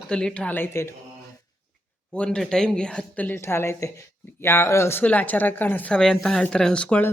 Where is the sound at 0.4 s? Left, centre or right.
Left.